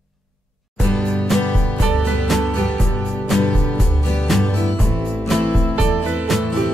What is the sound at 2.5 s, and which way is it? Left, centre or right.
Music, centre.